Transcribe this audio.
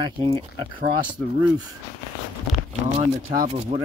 Tracking across the roof on the top of whatever.